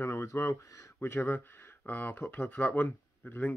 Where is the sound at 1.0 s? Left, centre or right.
Left.